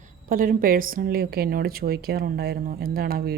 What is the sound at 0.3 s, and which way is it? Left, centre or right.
Speech, right.